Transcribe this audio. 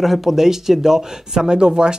Trochę podejście do samego właśnie.